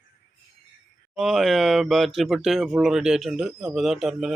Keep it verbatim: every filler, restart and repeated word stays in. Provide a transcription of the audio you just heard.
Battery പെട്ടി full ready ആയിട്ടുണ്ട്. അപ്പോൾ ഇതാ ടെർമിനൽ.